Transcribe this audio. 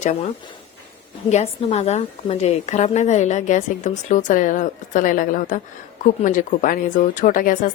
त्याच्यामुळं गॅसनं माझा म्हणजे खराब नाही झालेला, गॅस एकदम स्लो चालायला लागला होता खूप म्हणजे खूप. आणि जो छोटा गॅस.